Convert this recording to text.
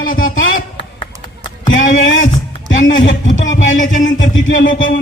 जातात त्यावेळेस त्यांना हे पुतळा पाहिल्याच्या नंतर तिथले लोक.